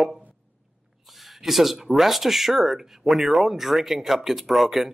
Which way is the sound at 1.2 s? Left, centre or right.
Centre.